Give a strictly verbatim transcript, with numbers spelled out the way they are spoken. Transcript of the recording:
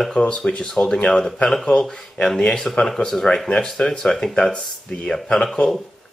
Pentacles, which is holding out the pentacle, and the Ace of Pentacles is right next to it, so I think that's the uh, pentacle.